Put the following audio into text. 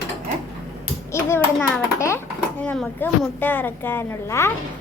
ഇതിവിടെ നിന്നാവട്ടെ. ഇനി നമുക്ക് മുട്ട വറക്കാനുള്ള.